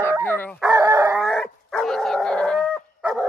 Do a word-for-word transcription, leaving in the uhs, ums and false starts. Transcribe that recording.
A girl. That's a girl.